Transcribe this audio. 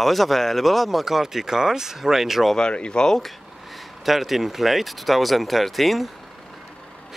Is available at McCarthy Cars, Range Rover Evoque, 13 plate, 2013.